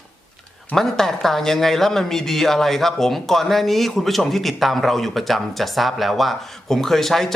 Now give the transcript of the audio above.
มันแตกต่างยังไงและมันมีดีอะไรครับผมก่อนหน้านี้คุณผู้ชมที่ติดตามเราอยู่ประจำจะทราบแล้วว่า ผมเคยใช้